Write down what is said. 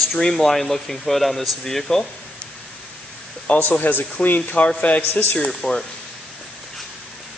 Streamlined looking hood on this vehicle. Also has a clean Carfax history report.